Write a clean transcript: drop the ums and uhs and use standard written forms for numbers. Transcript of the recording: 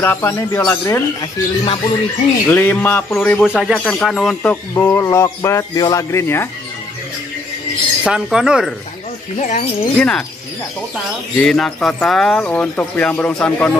Berapa nih biola green? Kasih 50.000. 50.000 saja kan untuk lovebird biola green ya. Sun conure. Sun conure jinak Kang ini. Jinak. Jinak total. Jinak total untuk yang burung sun conure.